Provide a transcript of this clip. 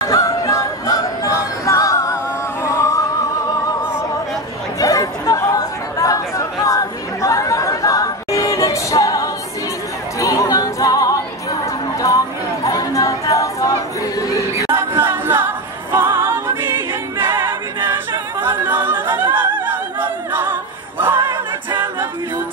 La la la la la. In excelsis, ding dong, ding dong, and the bells are ringing. La la la, follow me in merry measure, fa la la la la la la la, while I tell of you.